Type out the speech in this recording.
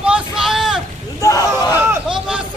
Saheb.